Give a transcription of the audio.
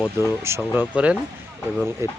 মধু সংগ্রহ করেন এবং এই।